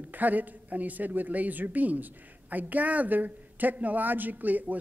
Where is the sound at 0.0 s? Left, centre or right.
Right.